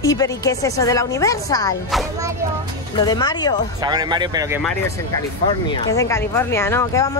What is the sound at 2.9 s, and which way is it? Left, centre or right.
Speech, centre.